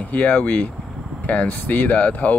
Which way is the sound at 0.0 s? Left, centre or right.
Left.